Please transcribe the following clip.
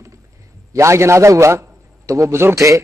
यहाँ जनाजा हुआ तो वो बुजुर्ग थे।